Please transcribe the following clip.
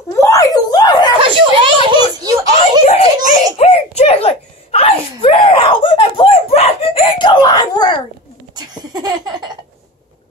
Why you lying? Because you ate his Jiggly. I didn't eat his Jiggly. I spit it out and put it back in the library.